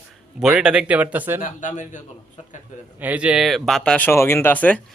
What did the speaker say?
বডিটা দেখতে পারতেছেন, দামের বলো, শর্টকাট করে দাও। এই যে বাতা সহ কিন্তু আছে।